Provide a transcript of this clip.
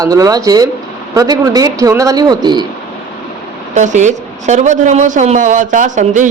आंदोलनाचे प्रतिकृती ठेवण्यात आली होती. तसेच सर्व धर्म समभावाचा संदेश.